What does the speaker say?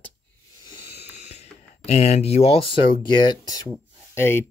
And you also get a